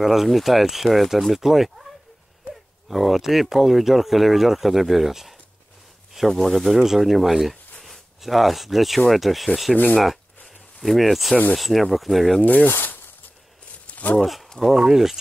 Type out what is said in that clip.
Разметает все это метлой. Вот, и пол ведерка или ведерко наберет. Все, благодарю за внимание. А, для чего это все? Семена имеют ценность необыкновенную. Вот. О, видишь,